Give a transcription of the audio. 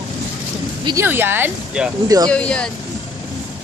Video yan? Yeah. Hindi ah. Video yan.